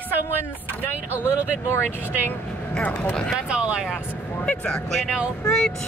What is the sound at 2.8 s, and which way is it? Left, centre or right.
Speech, left.